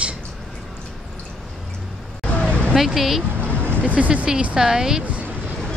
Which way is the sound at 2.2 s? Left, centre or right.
Left.